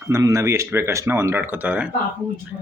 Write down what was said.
ನಮ್ಮ ನವಿ ಎಷ್ಟು ಬೇಕು ಅಷ್ಟನ್ನ ಒಂದಾಡ್ಕೋತಾವ್ರೆ.